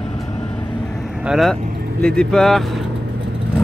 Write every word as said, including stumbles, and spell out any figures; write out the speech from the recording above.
Voilà, les départs.